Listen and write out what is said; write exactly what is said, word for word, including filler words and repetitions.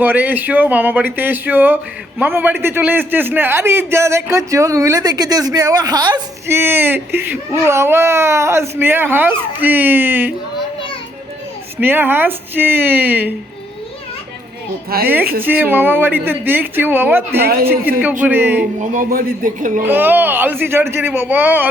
ঘরে এসো, মামা বাড়িতে এসো, মামা বাড়িতে চলে এসছে স্নেহা। আরে যা দেখো, চোখ মিলে দেখেছে স্নেহা, আবার হাসছে। ও বাবা, স্নেহা হাসছি, স্নেহা হাসছি, দেখছে মামা বাড়িতে দেখছে। ও বাবা, দেখছে কিরকম করে। মামা বাড়ি দেখে। ও আলসি ছাড়ছে রে বাবা।